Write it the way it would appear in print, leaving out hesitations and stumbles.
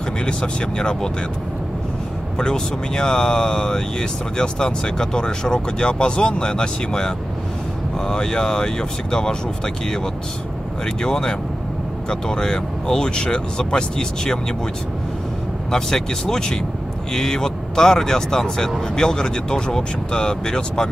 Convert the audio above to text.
Или совсем не работает. Плюс у меня есть радиостанция, которая широкодиапазонная, носимая. Я ее всегда вожу в такие вот регионы, которые лучше запастись чем-нибудь на всякий случай. И вот та радиостанция в Белгороде тоже, в общем-то, берет с